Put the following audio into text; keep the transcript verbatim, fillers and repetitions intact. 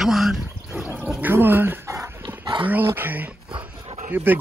Come on. Come on. We're all okay. You're big.